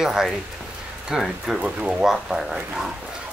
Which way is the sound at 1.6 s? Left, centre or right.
Centre.